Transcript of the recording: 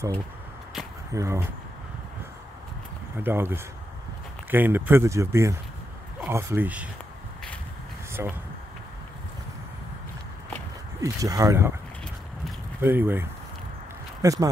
So, you know, my dog has gained the privilege of being off leash. So, eat your heart out. But anyway, that's my